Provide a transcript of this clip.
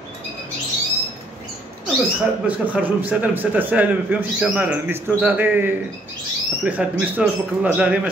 باش كنخرجوا البساطة، البساطة ساهله ما فيهمش تماره. الميستو داغي افريقيا الميستو تبارك الله داغي.